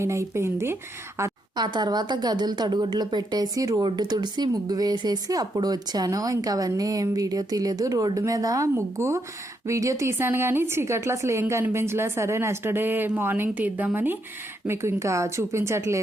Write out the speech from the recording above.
అయిపోయింది. ఆ తర్వాత గదులు తడిగుడ్లు పెట్టేసి రోడ్డు తుడిసి ముగ్గు వేసేసి అప్పుడు వచ్చాను. ఇంకా అవన్నీ ఏం వీడియో తీయలేదు. రోడ్డు మీద ముగ్గు వీడియో తీసాను కానీ చీకట్లో అసలు ఏం కనిపించలేదు. సరే next day morning తీద్దామని మీకు ఇంకా చూపించట్లేదు.